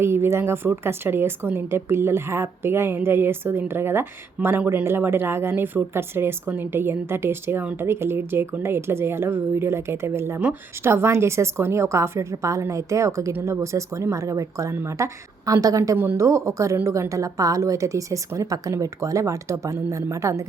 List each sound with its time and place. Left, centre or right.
0.0 s a woman's voice: right